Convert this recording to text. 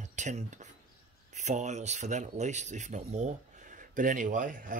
10 files for that at least, if not more. But anyway,